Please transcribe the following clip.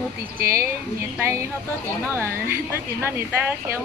Mus tim tsev niam tais ho tuaj tim no lawm, tuaj tim no niam tais khiav.